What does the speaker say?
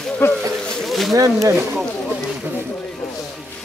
Нем, нем.